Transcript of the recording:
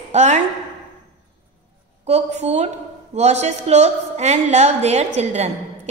Earn, cook food, washes clothes and love their children.